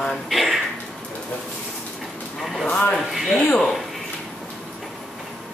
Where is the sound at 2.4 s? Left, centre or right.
Centre.